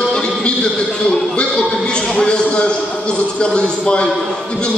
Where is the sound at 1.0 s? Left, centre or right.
Centre.